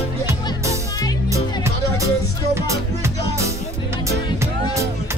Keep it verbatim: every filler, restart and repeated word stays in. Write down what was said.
But I guess no man.